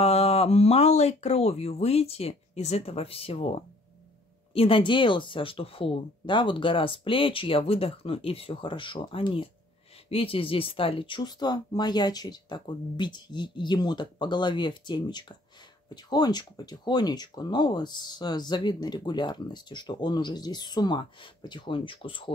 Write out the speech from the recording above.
Малой кровью выйти из этого всего. И надеялся, что фу, да, вот гора с плеч, я выдохну, и все хорошо. А нет. Видите, здесь стали чувства маячить, так вот бить ему так по голове в темечко. Потихонечку, потихонечку, но с завидной регулярностью, что он уже здесь с ума потихонечку сходит.